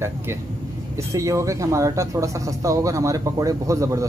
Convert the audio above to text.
ढक के। इससे ये होगा कि हमारा आटा थोड़ा सा खस्ता होगा और हमारे पकौड़े बहुत ज़बरदस्त।